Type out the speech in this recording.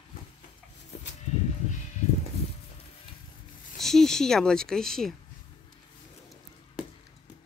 Ищи, ищи яблочко, ищи.